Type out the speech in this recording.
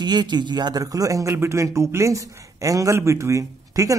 ये चीज याद रख लो, angle between two planes, angle between, ठीक है।